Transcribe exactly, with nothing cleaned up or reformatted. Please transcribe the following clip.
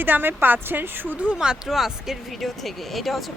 দামে পাচ্ছেন শুধুমাত্র আজকের ভিডিও থেকে। এটা হচ্ছে।